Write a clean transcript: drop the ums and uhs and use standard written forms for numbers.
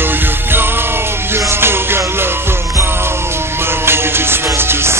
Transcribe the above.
You're gone, you still got love from home. My nigga just rest your